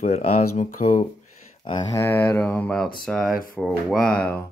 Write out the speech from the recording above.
But Osmocote, I had them outside for a while.